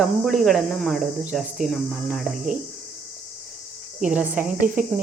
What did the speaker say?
ತಂಬುಳಿಗಳನ್ನು ಮಾಡೋದು ಜಾಸ್ತಿ ನಮ್ಮ ಮಲೆನಾಡಲ್ಲಿ. ಇದರ ಸೈಂಟಿಫಿಕ್.